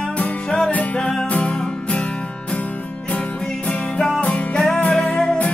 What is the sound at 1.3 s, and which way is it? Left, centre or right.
Music, left.